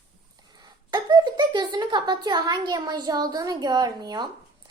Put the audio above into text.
Öbürü de gözünü kapatıyor. Hangi emoji olduğunu görmüyor.